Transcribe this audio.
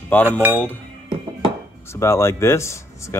Bottom mold looks about like this. It's got